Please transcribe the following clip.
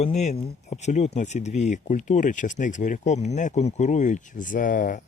Вони абсолютно, ці дві культури, часник з буряком, не конкурують за